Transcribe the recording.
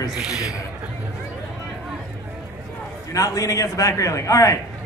If you do that. Do not lean against the back railing. All right.